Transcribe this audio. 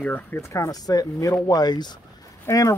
Here, it's kind of set middle ways. And a